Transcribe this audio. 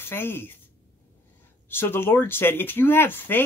Faith. So the Lord said, if you have faith,